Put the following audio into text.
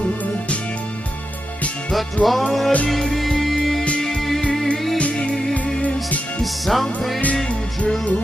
But what it is is something true.